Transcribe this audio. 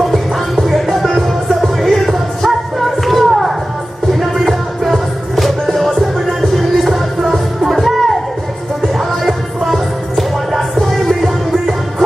Touch the floor. Okay.